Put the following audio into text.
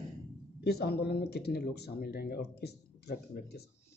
इस आंदोलन में कितने लोग शामिल रहेंगे और किस तरह के व्यक्ति शामिल?